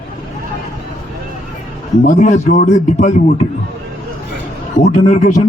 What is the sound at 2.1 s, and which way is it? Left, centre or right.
A man's voice, left.